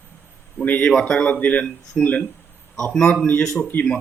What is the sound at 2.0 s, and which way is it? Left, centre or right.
Speech, centre.